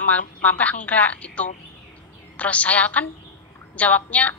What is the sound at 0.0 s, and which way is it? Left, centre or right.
A woman's voice, left.